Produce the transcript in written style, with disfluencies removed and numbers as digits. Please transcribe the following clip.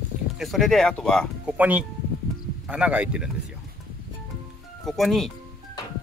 で、それであとはここに穴が開いてるんですよ。ここに。